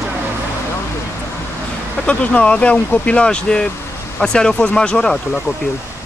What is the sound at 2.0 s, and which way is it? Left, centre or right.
Speech, centre.